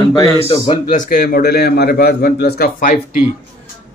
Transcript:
भाई तो one plus के मॉडल है हमारे पास, वन प्लस का 5T।